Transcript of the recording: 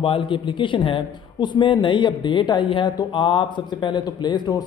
Mobile की application है उसमें नई अपडेट आई है। तो आप सबसे पहले तो प्ले स्टोर।